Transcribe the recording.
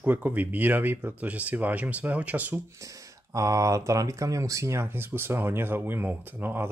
Jako vybíravý, protože si vážím svého času a ta nabídka mě musí nějakým způsobem hodně zaujmout. No a